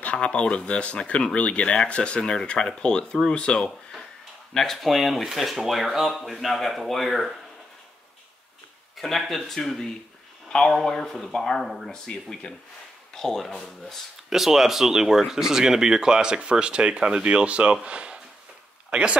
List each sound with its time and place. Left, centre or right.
0.0 s speech: left
4.6 s speech: centre
8.9 s speech: centre
14.3 s speech: centre